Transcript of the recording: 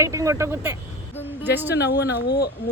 Lighting ಹೊಟ್ಟೋಗುತ್ತೆ. Just ನಾವು.